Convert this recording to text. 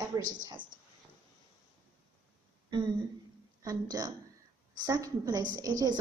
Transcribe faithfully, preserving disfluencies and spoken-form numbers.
Average test. Mm, and uh, second place, it is.